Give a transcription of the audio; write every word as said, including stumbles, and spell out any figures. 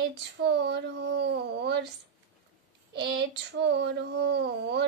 H for horse. H for horse.